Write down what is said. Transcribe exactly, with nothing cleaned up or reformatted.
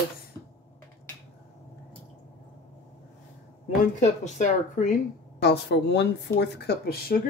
One cup of sour cream. Calls for one fourth cup of sugar.